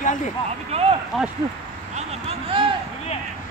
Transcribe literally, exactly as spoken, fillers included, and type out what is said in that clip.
Geldi. Açtı.